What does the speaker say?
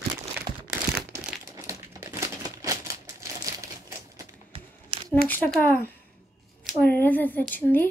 Next ఒక 4 erasers వచ్చింది.